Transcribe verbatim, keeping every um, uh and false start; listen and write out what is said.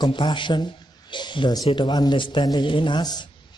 Compassion, the seed of understanding in us.